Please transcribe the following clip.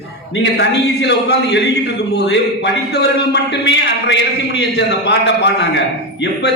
நீங்க தனி ஈசியில உட்கார்ந்து எழுதிட்டு இருக்கும்போது படித்தவர்கள் மட்டுமே அன்றைய இலசி முடிய அந்த பாட்டை பாடினாங்க. எப்ப